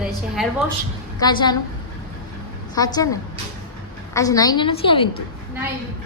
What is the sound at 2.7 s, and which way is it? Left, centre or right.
A woman's voice, centre.